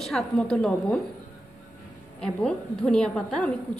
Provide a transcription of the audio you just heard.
স্বাদ মতো লবণ এবং ধনিয়া পাতা আমি কুচি।